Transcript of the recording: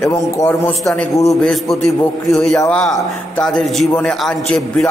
এবং কর্মস্থানে গুরু বৃহস্পতি বক্রি হয়ে যাওয়া তাদের জীবনে আনছে বিরাট।